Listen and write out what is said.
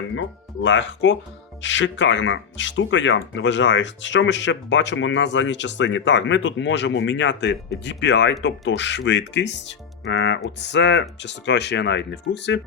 Ну, легко. Шикарна штука, я вважаю. Що ми ще бачимо на задній частині? Так, ми тут можемо міняти DPI, тобто швидкість. Оце, чесно кажучи, я навіть не в курсі.